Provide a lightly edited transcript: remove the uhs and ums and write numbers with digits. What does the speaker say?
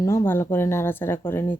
ভালো করে নাড়াচাড়া করে নিচ্ছি।